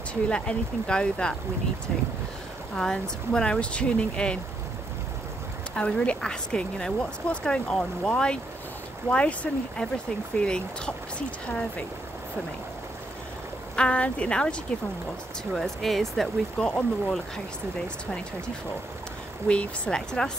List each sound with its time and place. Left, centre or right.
0.1 s speech: centre
2.7 s speech: centre
5.8 s speech: centre
13.7 s speech: centre
19.4 s speech: centre